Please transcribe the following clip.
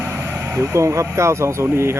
ผิวกงครับ 920E